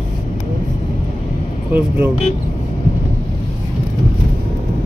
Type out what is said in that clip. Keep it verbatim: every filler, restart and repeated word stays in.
Golf ground.